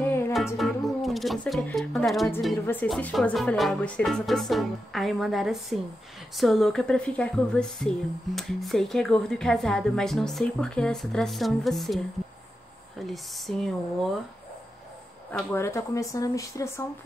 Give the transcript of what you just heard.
Né? Admiro muito, não sei o quê. Mandaram: admiro você e sua esposa. Eu falei: ah, gostei dessa pessoa. Aí mandaram assim: sou louca pra ficar com você. Sei que é gordo e casado, mas não sei por que essa atração em você. Falei: senhor, agora tá começando a me estressar um pouco.